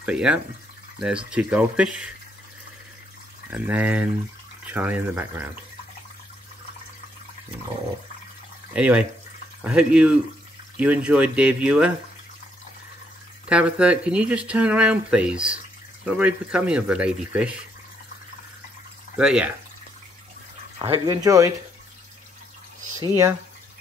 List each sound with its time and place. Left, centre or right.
0.0 s speech: centre
3.4 s speech: centre
8.7 s speech: centre
13.5 s speech: centre
19.1 s speech: centre
20.8 s speech: centre
22.9 s speech: centre